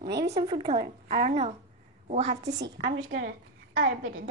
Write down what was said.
Maybe some food coloring. I don't know. We'll have to see. I'm just gonna add a bit of